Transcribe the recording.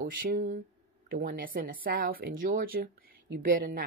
Oshun, the one that's in the South in Georgia, you better not.